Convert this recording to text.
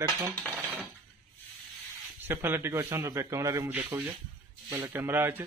ଦେଖୁନ୍, ସେ ଫାଲେ ଟିକେ ଅଛନ୍, ବ୍ୟାକ୍ କ୍ୟାମେରାରେ ମୁଇଁ ଦେଖଉଛେ, ବେଲେ କ୍ୟାମେରା ଅଛେ।